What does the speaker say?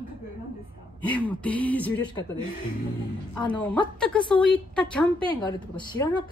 もうデージ嬉しかったです。全くそういったキャンペーンがあるってことを知らなく。